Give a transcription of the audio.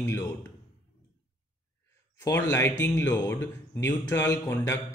Load. For lighting load, neutral conductor.